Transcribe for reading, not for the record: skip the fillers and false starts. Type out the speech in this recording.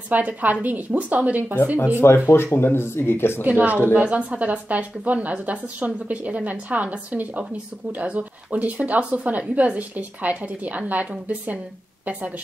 Zweite Karte liegen. Ich muss da unbedingt was hinlegen. Hat zwei Vorsprung, dann ist es eh gegessen an der Stelle. Genau, weil sonst hat er das gleich gewonnen. Also das ist schon wirklich elementar und das finde ich auch nicht so gut. Also, und ich finde auch so von der Übersichtlichkeit hätte die Anleitung ein bisschen besser